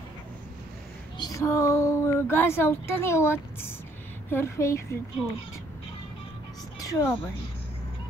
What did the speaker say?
So guys, I'll tell you what's her favorite food. Strawberry.